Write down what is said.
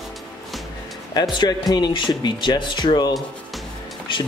Abstract painting should be gestural, should